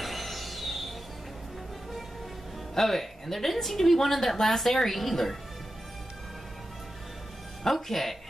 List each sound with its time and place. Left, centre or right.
0.0 s a sound: centre
2.7 s a woman's voice: centre
7.6 s a woman's voice: centre